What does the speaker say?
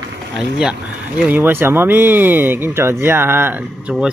哎呀，又一窝小猫咪，给你找家哈，这窝。